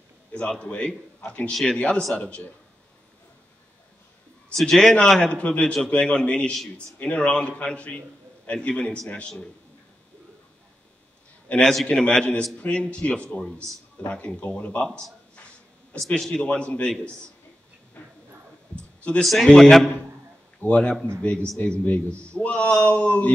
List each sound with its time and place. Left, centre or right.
0.3 s a man's voice: centre
4.6 s a man's voice: centre
11.6 s a man's voice: centre
11.9 s a man's voice: centre
15.3 s a sound: left
16.2 s a man's voice: centre
16.4 s a man's voice: left
18.0 s dog: left
18.8 s a sound: centre
19.2 s a man's voice: centre
20.5 s a man's voice: left